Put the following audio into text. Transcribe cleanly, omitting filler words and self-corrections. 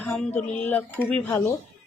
আলহামদুলিল্লাহ খুবই ভালো।